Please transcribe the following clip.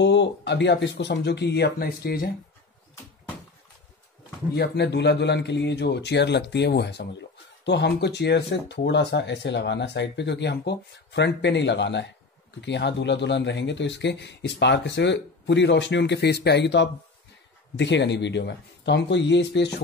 तो अभी आप इसको समझो कि ये अपना स्टेज है, ये अपने दूल्हा दुल्हन के लिए जो चेयर लगती है वो है, समझ लो। तो हमको चेयर से थोड़ा सा ऐसे लगाना साइड पे, क्योंकि हमको फ्रंट पे नहीं लगाना है, क्योंकि यहाँ दूल्हा दुल्हन रहेंगे तो इसके स्पार्क से पूरी रोशनी उनके फेस पे आएगी तो आप दिखेगा नहीं वीडियो में। तो हमको ये स्पेस।